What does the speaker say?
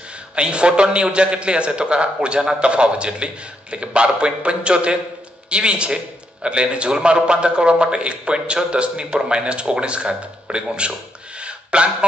અહીં ફોટોનની ઉર્જા કેટલી હશે? તો કે આ ઉર્જાના તફાવત જેટલી, એટલે કે 12.75 ઈવી છે, એટલે એને જૂલમાં રૂપાંતર કરવા માટે 1.6 10ની પર -19 ઘાત વડે ગુણશો. પ્લાન્કનો.